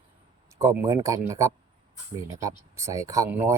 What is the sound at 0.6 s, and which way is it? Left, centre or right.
Speech, centre.